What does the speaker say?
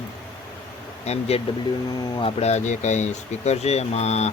MZWનું આપણે આજે કંઈ સ્પીકર છે, એમાં.